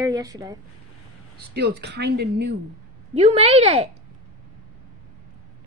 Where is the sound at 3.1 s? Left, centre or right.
Right.